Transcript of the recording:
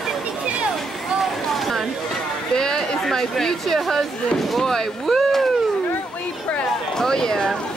There is my future husband, boy. Woo! Aren't we proud? Oh yeah.